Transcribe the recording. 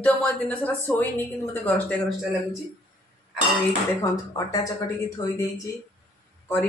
ତ ମୁଁ ଦିନ ସାରା ଶୋଇନି, କିନ୍ତୁ ମୋତେ ଗରଷ୍ଟିଆ ଗରଷ୍ଟିଆ ଲାଗୁଛି। ଆଉ ଏଇଠି ଦେଖନ୍ତୁ, ଅଟା ଚକଟିକି ଥୋଇ ଦେଇଛି।